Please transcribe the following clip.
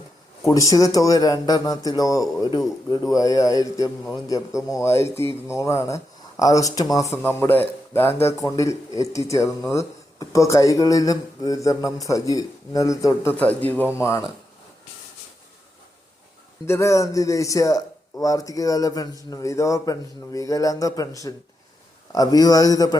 കുടിശ്ശിക തുക രണ്ടെണ്ണത്തിലോ ഒരു ഗഡുവായി 1200-ഉം ചേർത്ത് 3200 ആണ് ആഗസ്റ്റ് മാസം നമ്മുടെ ബാങ്ക് അക്കൗണ്ടിൽ എത്തിച്ചേർന്നത്. ഇപ്പോൾ കൈകളിലും വിതരണം ഇന്നലെ തൊട്ട് സജീവമാണ്. ഇന്ദിരാഗാന്ധി ദേശീയ വാർദ്ധക്യകാല പെൻഷൻ, വിധവ പെൻഷൻ, വികലാംഗ പെൻഷൻ, അവിവാഹിത.